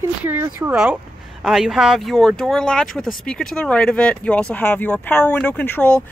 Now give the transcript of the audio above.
Interior throughout. You have your door latch with a speaker to the right of it. You also have your power window control.